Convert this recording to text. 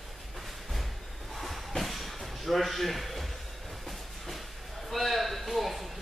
Жестче. Уклон.